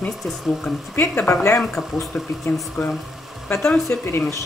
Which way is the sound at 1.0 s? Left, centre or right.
Left.